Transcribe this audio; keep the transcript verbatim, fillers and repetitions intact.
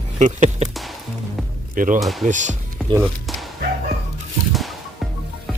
Pero at least, you know.